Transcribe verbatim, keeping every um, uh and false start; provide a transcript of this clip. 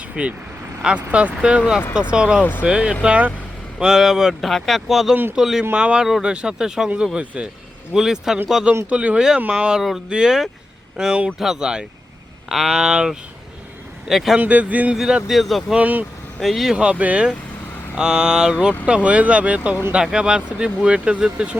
Fit. আস্তে আস্তে রাস্তা চওড়া হচ্ছে। এটা ঢাকা কদমতলি মাওয়া রোডের সাথে সংযোগ হয়েছে। গুলিস্তান কদমতলি হয়ে মাওয়া রোড দিয়ে উঠা যায়। আর এখান দিয়ে জিঞ্জিরা দিয়ে যখন ই হবে, রোডটা হয়ে যাবে, তখন ঢাকা ভার্সিটি বুয়েটে যেতে।